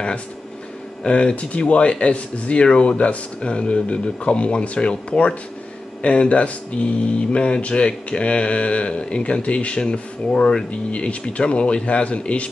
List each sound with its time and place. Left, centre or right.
1.0 s speech: left